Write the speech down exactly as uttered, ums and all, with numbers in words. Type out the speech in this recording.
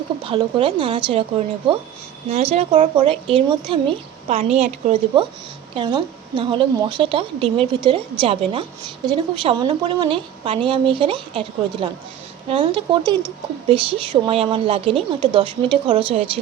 খুব ভালো করে নাড়াচাড়া করে নেব। নাড়াচাড়া করার পরে এর মধ্যে আমি পানি অ্যাড করে দেবো, কেননা না হলে মশলাটা ডিমের ভিতরে যাবে না। এই জন্য খুব সামান্য পরিমাণে পানি আমি এখানে অ্যাড করে দিলাম। রান্নাটা করতে কিন্তু খুব বেশি সময় আমার লাগেনি, মাত্র দশ মিনিটে খরচ হয়েছিল।